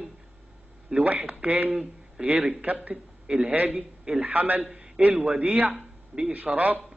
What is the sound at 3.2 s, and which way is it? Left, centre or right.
A man's voice, right.